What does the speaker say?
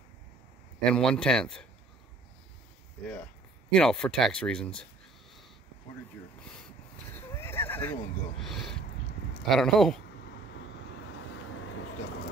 And 1/10. Yeah. You know, for tax reasons. Where did your other one go? I don't know.